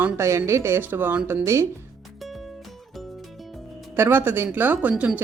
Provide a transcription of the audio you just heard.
బాగుంటాయండి, టేస్ట్ బాగుంటుంది. తర్వాత దీంట్లో కొంచెం